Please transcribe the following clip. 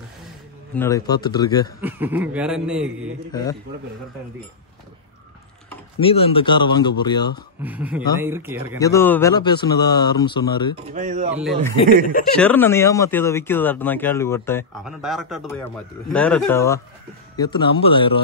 என்னடா பார்த்துட்டு இருக்க? வேற என்ன இருக்கு? நீ தான் இந்த காரை வாங்க போறியா? இருக்கு. ஏதோ விலை பேசுனதா அருண் சொன்னாரு. ஷெர்னை நீ ஏமாத்தி ஏதோ விற்கிறதாட்டு நான் கேள்விப்பட்டேன். அவனை டைரக்டாட்டு தான் ஏமாத்துது. டைரக்டாவா? எத்தனை? 50,000 ரூபா.